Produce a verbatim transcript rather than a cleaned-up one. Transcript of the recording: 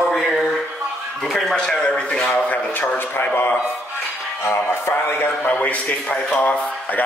Over here, we pretty much have everything off, have the charge pipe off. Um, I finally got my wastegate pipe off. I got